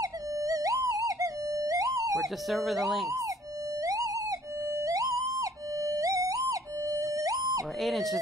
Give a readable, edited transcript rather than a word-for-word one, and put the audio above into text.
We're just over the length. We're 8 inches.